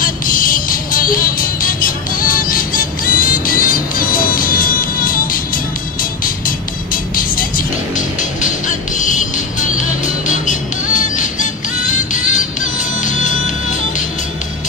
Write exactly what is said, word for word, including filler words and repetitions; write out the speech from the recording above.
At di ko alam bakit ba nagkakaganto. At di ko alam bakit ba nagkakaganto.